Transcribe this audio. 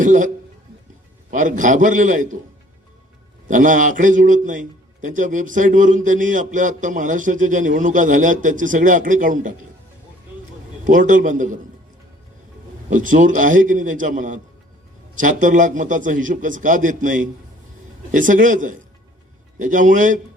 फार घाबरलेला आहे तो. त्यांना आकडे जुळत नाही. त्यांच्या वेबसाईटवरून त्यांनी आपल्या आता महाराष्ट्राच्या ज्या निवडणुका झाल्या त्याचे सगळे आकडे काढून टाकले, पोर्टल बंद करून टाकले. मग चोर आहे की नाही त्यांच्या मनात? 76 लाख मताचा हिशोब कसं का देत नाही? हे सगळंच आहे. त्याच्यामुळे.